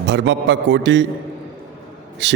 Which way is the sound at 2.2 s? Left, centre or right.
Right.